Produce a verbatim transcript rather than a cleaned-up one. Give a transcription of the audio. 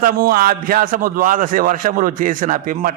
ఆ అభ్యాసము ద్వాదశి వర్షములు చేసిన పిమ్మట.